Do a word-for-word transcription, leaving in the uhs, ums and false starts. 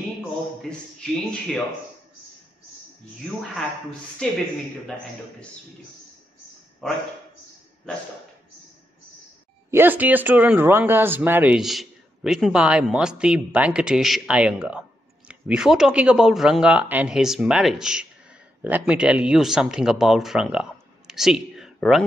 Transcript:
Of this change here, you have to stay with me till the end of this video. All right, let's start. Yes, dear student, Ranga's Marriage, written by Masti Venkatesh Iyengar. Before talking about Ranga and his marriage, let me tell you something about Ranga. See, Ranga